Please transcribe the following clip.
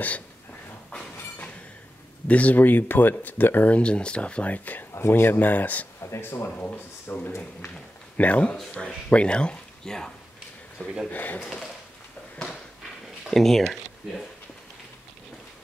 This is where you put the urns and stuff, like when you have mass. I think someone homeless is still living in here. Now? That looks fresh. Right now? Yeah. So we gotta be careful. In here? Yeah.